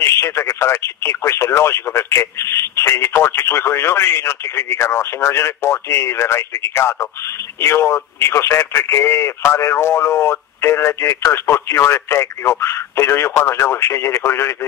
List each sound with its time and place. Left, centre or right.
0.0 s speech: left